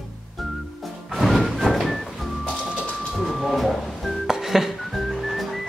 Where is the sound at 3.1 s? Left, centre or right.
Centre.